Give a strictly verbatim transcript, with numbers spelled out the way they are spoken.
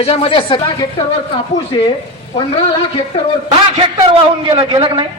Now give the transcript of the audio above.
त्याच्यामध्ये सहा लाख हेक्टरवर कापूस आहे, पंधरा लाख हेक्टरवर लाख हेक्टर वाहून गेलं. गेलं का नाही?